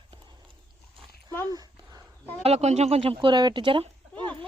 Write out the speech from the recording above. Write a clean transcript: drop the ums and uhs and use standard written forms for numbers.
అలా కొంచెం కొంచెం కూర పెట్టు జర.